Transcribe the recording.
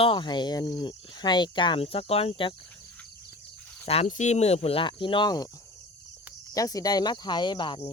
รอให้อันให้กามซะก่อนจัก3-4 มื้อพุ่นละพี่น้อง จังสิได้มาไถบาทนี้